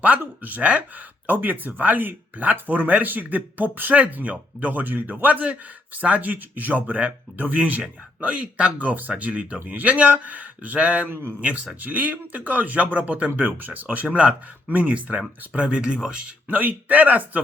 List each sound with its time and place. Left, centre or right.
0.0 s speech: right
11.1 s speech: right
11.3 s speech: centre